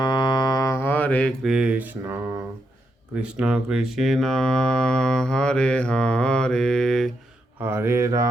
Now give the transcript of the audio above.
Hare Krishna, Krishna Krishna, Hare Hare, Hare.